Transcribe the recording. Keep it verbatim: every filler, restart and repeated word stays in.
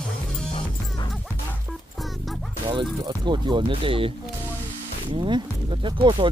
Charlie's got a coatie on today. Hmm? You got your coat on.